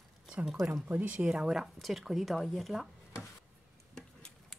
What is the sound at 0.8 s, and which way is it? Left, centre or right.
Speech, right.